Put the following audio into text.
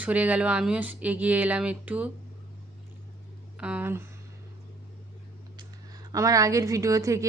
সরে গেল, আমিও এগিয়ে এলাম একটু। আর আমার আগের ভিডিও থেকে।